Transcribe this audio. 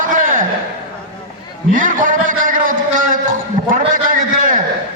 ಆದ್ರೆ ನೀರು ಕೊಡ್ಬೇಕಾಗಿದ್ರೆ.